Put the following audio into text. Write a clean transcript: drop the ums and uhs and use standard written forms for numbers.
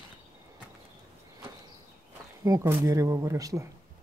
О, как дерево выросло.